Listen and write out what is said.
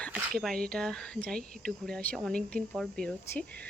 আজকে বাইরেটা যাই, একটু ঘুরে আসি, অনেক দিন পর বেরোচ্ছি।